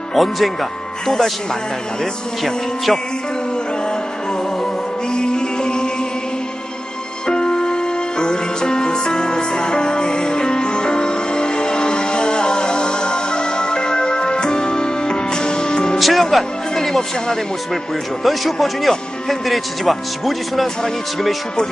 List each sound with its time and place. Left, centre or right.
0.1 s speech: centre
2.4 s speech: centre
5.1 s music: left
7.2 s music: centre
16.0 s speech: centre